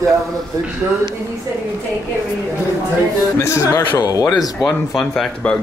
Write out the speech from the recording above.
Having a picture. And he said he would take it. He didn't take it. Mrs. Marshall, what is one fun fact about